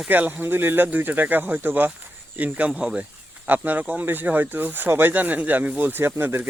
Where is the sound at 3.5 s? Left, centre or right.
Right.